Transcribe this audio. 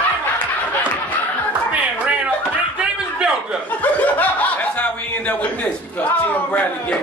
Man ran up, gave his belt up. That's how we end up with this, because Tim Bradley gave.